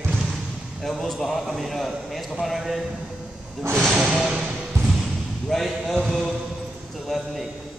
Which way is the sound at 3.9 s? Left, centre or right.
Centre.